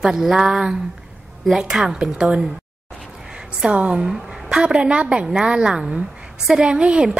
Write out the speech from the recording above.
ฟันล่าง และคางเป็นต้น 2. ภาพระนาบแบ่งหน้าหลัง แสดงให้เห็น